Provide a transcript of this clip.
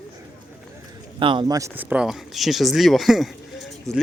А, от бачите, справа. Точніше, зліва.